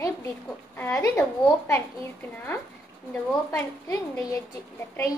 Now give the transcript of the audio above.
இப்படி இருக்கும். அதாவது இந்த ஓப்பன் இருக்குன்னா இந்த ஓப்பனுக்கு இந்த எட்ஜ், இந்த ட்ரை.